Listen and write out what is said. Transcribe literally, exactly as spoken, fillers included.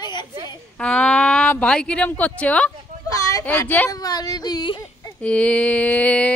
আ ভাই কিরম করছে ও, এই যে এ।